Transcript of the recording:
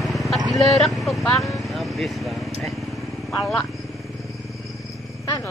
Tapi larak tuh pang. Habis, Bang. Pala. Kan.